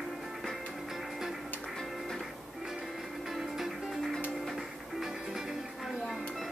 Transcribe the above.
Oh yeah.